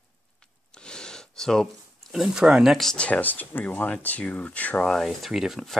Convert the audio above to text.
So then for our next test, we wanted to try three different